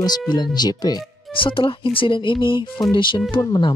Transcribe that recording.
29JP. Setelah insiden ini, Foundation pun menambah